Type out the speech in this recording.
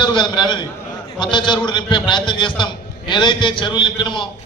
చెరువు కదా మీరు అనేది, కొత్త చెరువు కూడా నింపే ప్రయత్నం చేస్తాం. ఏదైతే చెరువులు నింపినామో.